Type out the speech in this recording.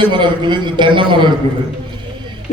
மரம் இருக்குது, இந்த தென்னை மரம் இருக்குது.